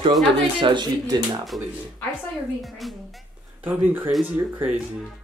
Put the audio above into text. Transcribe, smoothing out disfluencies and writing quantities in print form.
Girl literally said she did not believe me. I saw you were being crazy. Thought being crazy? You're crazy.